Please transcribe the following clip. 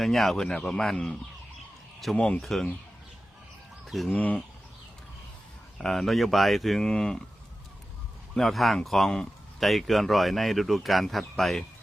ยาวๆเพิ่นน่ะประมาณ ชั่วโมงครึ่ง ถึง นโยบายถึง แนวทางของใจเกินร้อยในฤดูกาลถัดไป